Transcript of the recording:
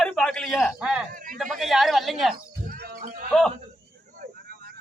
யாரும் பாக்கலையே. இந்த பக்கம் யாரும் வரலைங்க. ஓ.